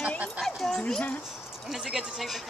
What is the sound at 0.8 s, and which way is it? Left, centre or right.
Speech, centre.